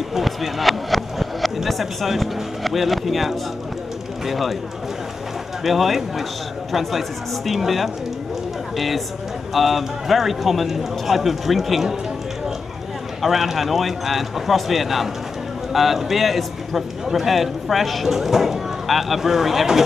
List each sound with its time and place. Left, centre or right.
0.1 s a man's voice: centre
5.6 s a man's voice: centre
13.2 s a man's voice: centre